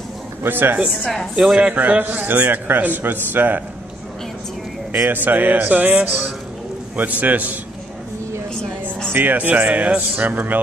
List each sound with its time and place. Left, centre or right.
0.4 s a man's voice: right
1.3 s a man's voice: centre; by 3.6 s right
5.0 s a man's voice: right
7.0 s a man's voice: right
9.1 s a man's voice: right